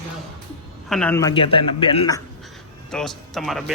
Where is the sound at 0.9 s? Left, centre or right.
Centre.